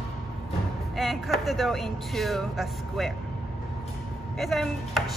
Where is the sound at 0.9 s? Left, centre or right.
Centre.